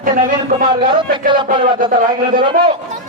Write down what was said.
నవీన్ కుమార్ గారు, తక్కెళ్లపల్లి వద్ద లాగిన దూరము.